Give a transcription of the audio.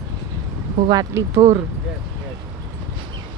Buat libur.